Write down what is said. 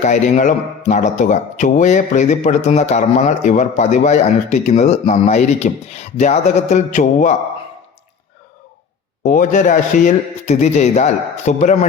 കാര്യങ്ങളും നടത്തുക. ചൊവ്വയെ പ്രീതിപ്പെടുത്തുന്ന കർമ്മങ്ങൾ ഇവർ പതിവായി അനുഷ്ഠിക്കുന്നത് നന്നായിരിക്കും. ജാതകത്തിൽ ചൊവ്വ ഓജരാശിയിൽ സ്ഥിതി ചെയ്താൽ സുബ്രഹ്മണ്യ